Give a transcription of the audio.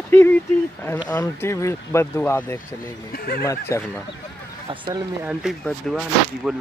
Aunty भी बददुआ देख चली गई कि मत चढ़ना। असल में आंटी बददुआ नहीं दी, वो।